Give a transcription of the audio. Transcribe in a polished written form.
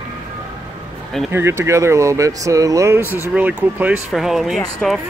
And here, get together a little bit. So Lowe's is a really cool place for Halloween stuff.